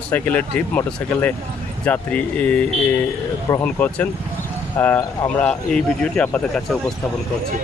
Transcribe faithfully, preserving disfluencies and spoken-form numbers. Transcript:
সাইকেলের ট্রিপ, মোটরসাইকেলে যাত্রী গ্রহণ করছেন। আমরা এই ভিডিওটি আপনাদের কাছে উপস্থাপন করছি।